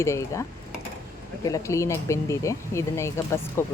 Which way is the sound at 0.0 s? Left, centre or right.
Centre.